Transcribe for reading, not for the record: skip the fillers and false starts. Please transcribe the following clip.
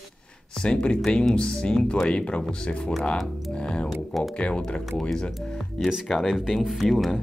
Sempre tem um cinto aí para você furar, né? Ou qualquer outra coisa. E esse cara, ele tem um fio, né?